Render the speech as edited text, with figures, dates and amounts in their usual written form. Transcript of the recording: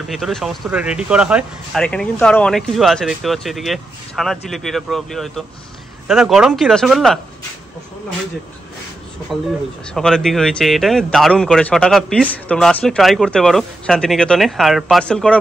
ভেতরে সমস্তটা রেডি করা হয়। আর এখানে কিন্তু আরো অনেক কিছু আছে দেখতে পাচ্ছ। এদিকে ছানার জিলিপি, এটা প্রবাবলি হয়তো। দাদা গরম কি রসগোল্লা? রসগোল্লা হয়েছে, সকাল দিকে হয়েছে। সকালের দিকে হয়েছে। এটা দারুণ করে 6 টাকা পিস। তোমরা আসলে ট্রাই করতে পারো শান্তিনিকেতনে। আর পার্সেল করার।